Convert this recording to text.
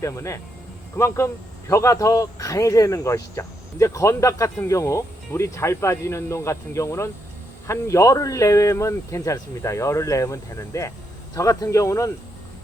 때문에 그만큼 벼가 더 강해지는 것이죠. 이제 건답 같은 경우 물이 잘 빠지는 논 같은 경우는 한 열흘 내외면 괜찮습니다. 열흘 내외면 되는데 저 같은 경우는